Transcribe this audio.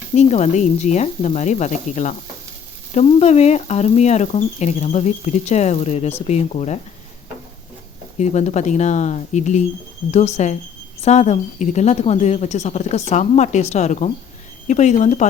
நீங்கள் வந்து இஞ்சியை இந்த மாதிரி வதக்கிக்கலாம். ரொம்பவே அருமையாக இருக்கும். எனக்கு ரொம்பவே பிடிச்ச ஒரு ரெசிபியும் கூட. இதுக்கு வந்து பார்த்திங்கன்னா இட்லி, தோசை, சாதம் இதுக்கு எல்லாத்துக்கும் வந்து வச்சு சாப்பிட்றதுக்கு செம்ம டேஸ்ட்டாக இருக்கும். இப்போ இது வந்து.